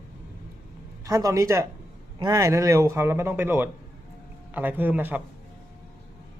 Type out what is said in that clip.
ขั้นตอนนี้จะ ง่ายและเร็วครับ แล้วไม่ต้องไปโหลด อะไรเพิ่มนะครับ